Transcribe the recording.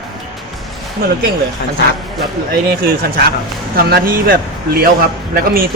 เหมือนรถเก่งเลยคันชักแล้วไอ้นี่คือคันชักทำหน้าที่แบบเลี้ยวครับ แล้วก็มี